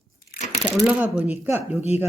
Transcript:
자, 올라가 보니까 여기가